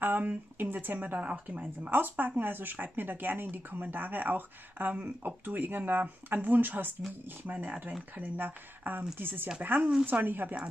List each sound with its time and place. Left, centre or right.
0.0 s speech: right
1.6 s speech: right
9.8 s speech: centre
10.0 s speech: right